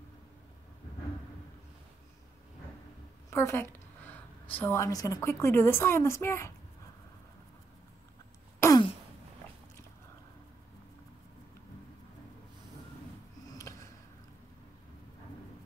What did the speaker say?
Perfect. So I'm just going to quickly do this eye in this mirror.